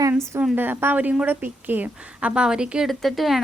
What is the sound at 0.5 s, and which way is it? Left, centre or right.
A woman's voice, right.